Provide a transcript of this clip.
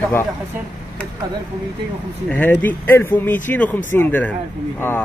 حسن كتبقى ب 1250. هذه 1250 درهم.